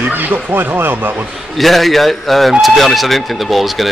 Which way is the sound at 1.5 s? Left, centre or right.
Centre.